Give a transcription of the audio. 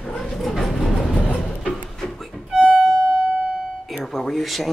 Wait. Here, what were you saying?